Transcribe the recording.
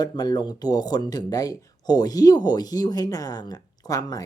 มันลงตัวคนถึงได้โหหิ้วโหหิ้วให้นางอะความหมาย